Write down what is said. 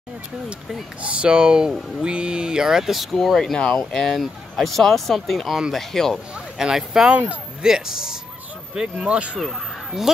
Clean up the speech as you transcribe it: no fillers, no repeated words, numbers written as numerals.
It's really big. So we are at the school right now, and I saw something on the hill, and I found this. It's a big mushroom. Look.